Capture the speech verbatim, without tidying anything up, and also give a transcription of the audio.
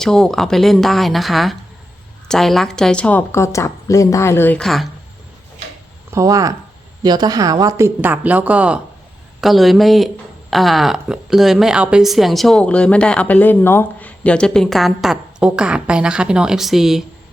โชคเอาไปเล่นได้นะคะ ใจรักใจชอบก็จับเล่นได้เลยค่ะ เพราะว่าเดี๋ยวถ้าหาว่าติดดับแล้วก็ ก็เลยไม่อ่าเลยไม่เอาไปเสี่ยงโชคเลยไม่ได้เอาไปเล่นเนาะเดี๋ยวจะเป็นการตัดโอกาสไปนะคะพี่น้อง เอฟ ซี.